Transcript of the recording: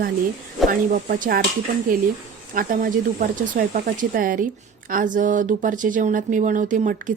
झाली आणि बाप्पाची आरती पण केली. आता माझी दुपारच्या स्वयंपाकाची तयारी. आज दुपारच्या जेवणात मी बनवते मटकी.